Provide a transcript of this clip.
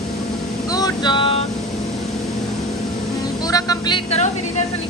Good job. पूरा complete करो, फिर इधर से।